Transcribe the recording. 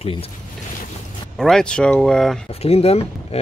Cleaned. Alright, so I've cleaned them.